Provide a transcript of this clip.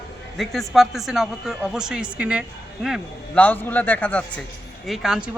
দেখতে পারতেছেন অবশ্যই স্ক্রিনে, ব্লাউজগুলো দেখা যাচ্ছে। এই কাঞ্চি।